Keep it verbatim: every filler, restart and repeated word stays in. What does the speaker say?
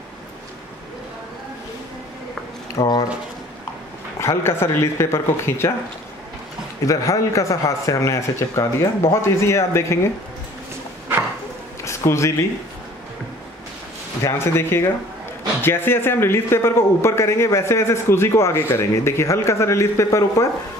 और हल्का सा रिलीज पेपर को खींचा, इधर हल्का सा हाथ से हमने ऐसे चिपका दिया। बहुत इजी है, आप देखेंगे स्कूजी ली, ध्यान से देखिएगा। जैसे जैसे हम रिलीज पेपर को ऊपर करेंगे वैसे वैसे स्कूजी को आगे करेंगे। देखिए हल्का सा रिलीज पेपर ऊपर।